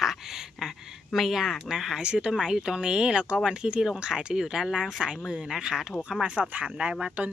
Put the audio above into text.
นะไม่ยากนะคะ ชื่อต้นไม้อยู่ตรงนี้ แล้วก็วันที่ที่ลงขายจะอยู่ด้านล่างซ้ายมือนะคะ โทรเข้ามาสอบถามได้ว่าต้น